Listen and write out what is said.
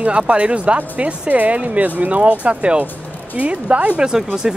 Aparelhos da TCL mesmo e não Alcatel. E dá a impressão que você